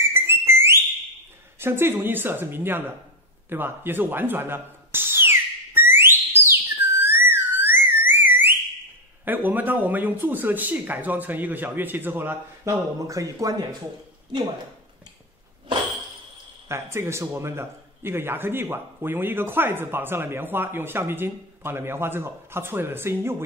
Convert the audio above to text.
像这种音色是明亮的，对吧？也是婉转的。哎，当我们用注射器改装成一个小乐器之后呢，那我们可以关联出另外，哎，这个是我们的一个亚克力管，我用一个筷子绑上了棉花，用橡皮筋绑了棉花之后，它出来的声音又不。